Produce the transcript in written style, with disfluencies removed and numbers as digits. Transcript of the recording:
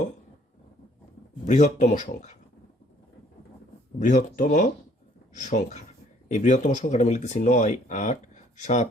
বৃহত্তম সংখ্যা, বৃহত্তম সংখ্যা। এই বৃহত্তম সংখ্যাটা আমি লিখতেছি 9, 8, 7।